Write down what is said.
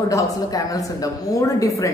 Dogs లో camels ఉండవు. మూడు డిఫరెంట్.